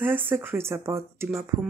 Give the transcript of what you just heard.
Her secrets about the.